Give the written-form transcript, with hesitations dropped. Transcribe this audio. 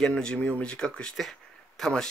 間の寿命を短くして魂。